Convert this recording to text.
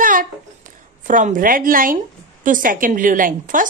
Start from red line to second blue line. First.